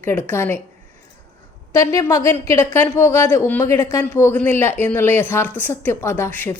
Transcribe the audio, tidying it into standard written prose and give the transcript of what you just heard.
കിടക്കാൻ. തന്റെ മകൻ കിടക്കാൻ പോകാതെ ഉമ്മ കിടക്കാൻ പോകുന്നില്ല എന്നുള്ള യഥാർത്ഥ സത്യം അതാ.